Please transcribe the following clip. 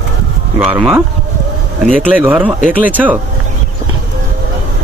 घरमा? अनि एक्लै घरमा एक्लै छौ?